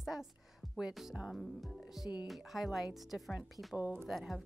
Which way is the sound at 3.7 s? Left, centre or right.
Right.